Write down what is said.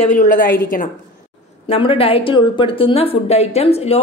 നിലവിലുള്ളതായിരിക്കണം. നമ്മുടെ ഡയറ്റിൽ ഉൾപ്പെടുത്തുന്ന food items law.